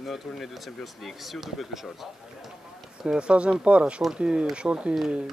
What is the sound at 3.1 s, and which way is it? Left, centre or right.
Speech, right.